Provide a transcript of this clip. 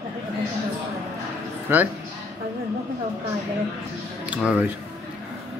Right? I was looking outside there. All right.